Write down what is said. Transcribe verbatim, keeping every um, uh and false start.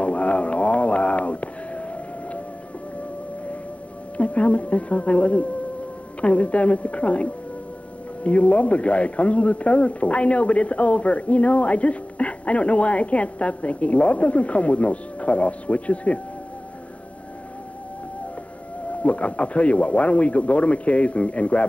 All out, all out. I promised myself I wasn't, I was done with the crying. You love the guy. It comes with the territory. I know, but it's over. You know, I just, I don't know why I can't stop thinking. Love doesn't come with no cut-off switches here. Look, I'll, I'll tell you what. Why don't we go, go to McKay's and, and grab